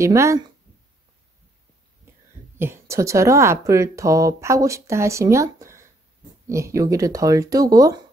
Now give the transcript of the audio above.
지만 저처럼 앞을 더 파고 싶다 하시면 여기를 덜 뜨고.